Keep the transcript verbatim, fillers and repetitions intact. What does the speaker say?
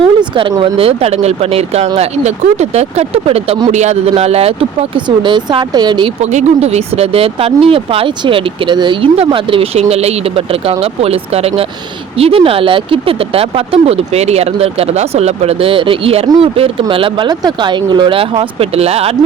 போலீஸ்காரங்க வந்து தடங்கல் பண்ணியிருக்காங்க. இந்த கூட்டத்தை கட்டுப்படுத்த முடியாததுனால துப்பாக்கி சூடு, சாட்டை அடி, புகை குண்டு வீசுறது, தண்ணியை பாய்ச்சி அடிக்கிறது, இந்த மாதிரி விஷயங்கள்ல ஈடுபட்டிருக்காங்க போலீஸ்காரங்க. இதனால கிட்டத்தட்ட பத்தொன்பது பேர் இறந்திருக்கிறதா சொல்லப்படுது. இருநூறு பேருக்கு மேல பலத்த காயங்களோட ஹாஸ்பிட்டல்ல அட்மிட்.